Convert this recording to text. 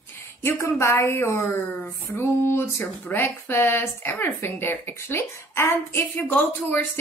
You can buy your fruits, your breakfast, everything there actually. And if you go towards the